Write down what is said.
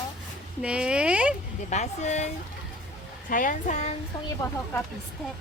네. 네, 맛은 자연산 송이버섯과 비슷할